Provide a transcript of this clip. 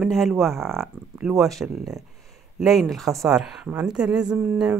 منها لواش لين الخسارة، معناتها لازم.